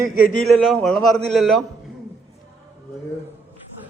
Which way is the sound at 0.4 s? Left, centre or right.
Centre.